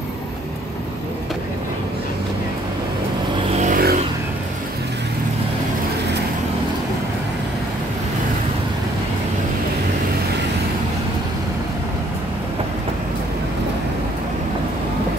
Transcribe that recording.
(no speech)